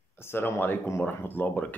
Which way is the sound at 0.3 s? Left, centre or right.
Left.